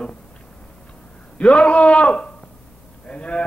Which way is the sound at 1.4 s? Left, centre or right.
Left.